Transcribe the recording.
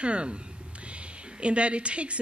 Term, in that it takes